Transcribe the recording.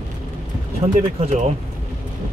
현대백화점.